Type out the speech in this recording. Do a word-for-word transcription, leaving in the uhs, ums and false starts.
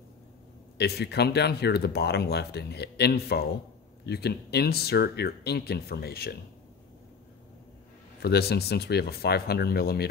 If you come down here to the bottom left and hit info, you can insert your ink information. For this instance, we have a five hundred millimeter.